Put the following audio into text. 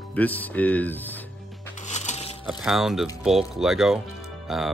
This is a pound of bulk Lego.